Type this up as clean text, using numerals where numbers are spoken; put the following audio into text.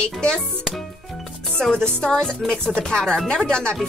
This so the stars mix with the powder. I've never done that before.